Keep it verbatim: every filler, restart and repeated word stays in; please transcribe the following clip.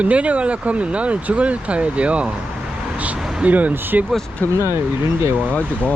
내려가려고 하면 나는 저걸 타야 돼요. 이런 시외버스 터미널 이런 데 와가지고.